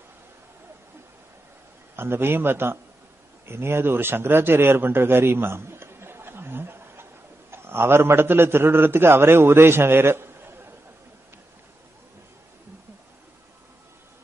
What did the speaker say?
அந்த பையன் பார்த்தான், என்னையாது ஒரு சங்கராச்சாரியார் பண்ற காரியமா, அவர் மடத்துல திருடுறதுக்கு அவரே உபதேசம் வேற.